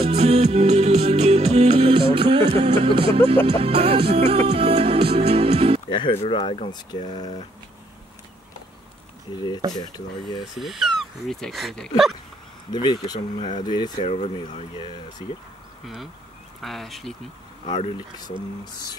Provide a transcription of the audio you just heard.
Jeg hører du er ganske irritert i dag, Sigurd. Retake, retake. Det virker som du irriterer over mye i dag, Sigurd. Ja. Jeg er sliten. Er du liksom